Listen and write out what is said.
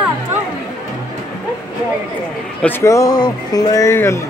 Let's go play.